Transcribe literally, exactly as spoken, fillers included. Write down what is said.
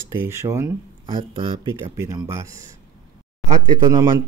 Station at uh, pick upin ng bus. At ito naman.